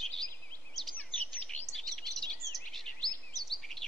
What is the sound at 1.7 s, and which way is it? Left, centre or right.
Bird vocalization, centre.